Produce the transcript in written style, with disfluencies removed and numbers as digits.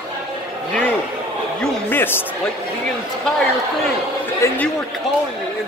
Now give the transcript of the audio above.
You missed like the entire thing, and you were calling me and